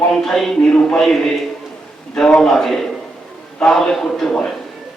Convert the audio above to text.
পন্থাই নিরুপায় হয়ে দেওয়া লাগে তাহলে করতে পারেন।